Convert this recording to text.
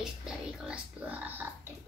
Dari kelas 2 MI.